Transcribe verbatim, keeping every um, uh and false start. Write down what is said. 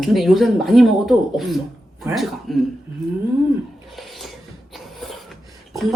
근데 요새는 많이 먹어도 없어. 음. 그래? 숙취가. 음. 음.